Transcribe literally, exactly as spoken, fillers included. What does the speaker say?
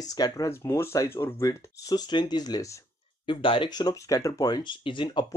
Scatter has more size or width, so strength is less. If direction of scatter points is in upward